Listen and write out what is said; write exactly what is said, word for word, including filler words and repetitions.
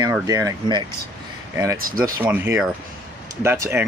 Organic mix, and it's this one here. That's